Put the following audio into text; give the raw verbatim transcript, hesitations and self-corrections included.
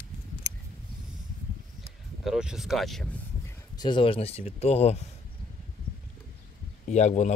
Коротше, скаче. Все в залежності від того, як вона.